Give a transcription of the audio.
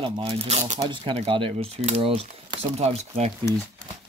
don't mind, you know. I just kind of got it. It was €2. Sometimes collect these.